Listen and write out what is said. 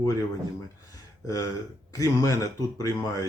Захворюваннями. Крім мене, тут приймають.